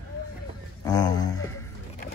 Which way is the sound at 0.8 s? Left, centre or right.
Centre.